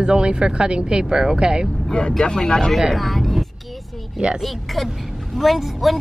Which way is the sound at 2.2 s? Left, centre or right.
Left.